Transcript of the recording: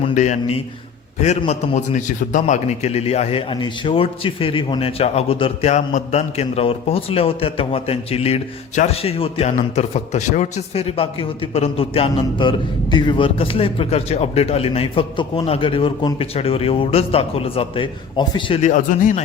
मुंडे यांनी फेर मतमोजणीची सुद्धा मागणी केलेली आहे आणि शेवटची फेरी होण्याच्या अगोदर त्या मतदान केंद्रावर पोहोचल्या होत्या, तेव्हा त्यांची लीड 400 ही होती. त्यानंतर फक्त शेवटचीच फेरी बाकी होती, परंतु त्यानंतर टीव्हीवर कसल्याही प्रकारचे अपडेट आले नाही. फक्त कोण आघाडीवर, कोण पिछाडीवर एवढंच दाखवलं जातंय. ऑफिशियली अजूनही नाही.